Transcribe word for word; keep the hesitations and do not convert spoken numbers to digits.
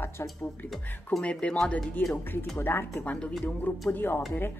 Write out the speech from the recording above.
Faccia al pubblico, come ebbe modo di dire un critico d'arte quando vide un gruppo di opere.